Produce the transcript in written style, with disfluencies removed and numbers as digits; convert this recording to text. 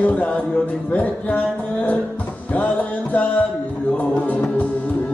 Horario ni fecha en el calendario.